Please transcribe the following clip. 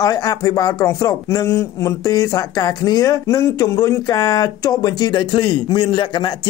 ឲ្យអភិបាលក្រុងស្រុកនិងមន្ទីរសហការគ្នានិងជំរុញការចុះបញ្ជីដីធ្លីមានលក្ខណៈ។